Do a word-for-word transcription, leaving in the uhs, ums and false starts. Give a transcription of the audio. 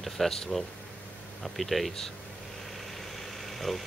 The festival. Happy days. Oh.